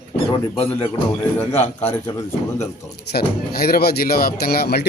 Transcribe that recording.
ఎటువంటి ఇబ్బందులు లేకుండా ఉండే విధంగా కార్యాచరణ తీసుకోవడం జరుగుతుంది. సార్, హైదరాబాద్ జిల్లా వ్యాప్తంగా మల్టీ